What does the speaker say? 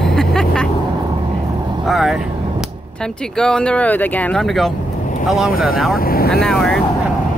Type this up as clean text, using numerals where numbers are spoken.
All right. Time to go on the road again. Time to go. How long was that, an hour? An hour. Yeah.